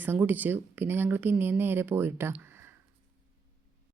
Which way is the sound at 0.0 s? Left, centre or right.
Right.